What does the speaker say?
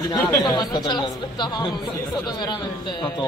Insomma, non ce l'aspettavamo, quindi è stato veramente.